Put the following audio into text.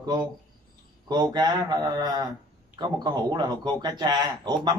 Khô cá có một cái hũ là khô cá cha. Ủa mắm.